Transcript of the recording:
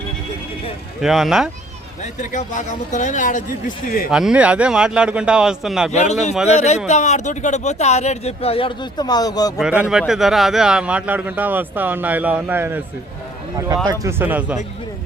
ఏమన్నా? రైతులకే బాగా అమ్ముతున్నాయని ఆడ చూపిస్తుంది. అన్ని అదే మాట్లాడుకుంటా వస్తున్నా. గొర్రెలు మొదటి రైతు ఆడ దొడ్డు కాడ పోతే ఆ రేటు చెప్పా, ఏడ చూస్తే మా గొర్రెని బట్టి ధర అదే మాట్లాడుకుంటా వస్తా ఉన్నా, ఇలా ఉన్నాయి అనేసి. ఆ కట్టకు చూస్తున్నా వస్తాం.